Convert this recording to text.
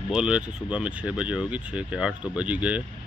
बोल रहे थे सुबह में 6 बजे होगी, 6 के 8 तो बज ही गए।